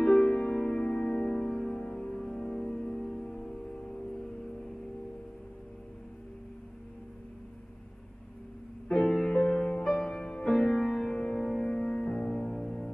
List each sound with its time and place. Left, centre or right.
0.0 s music: centre
9.1 s music: centre
10.5 s music: centre
11.1 s music: left